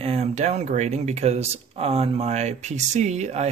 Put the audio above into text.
Am downgrading because on my PC I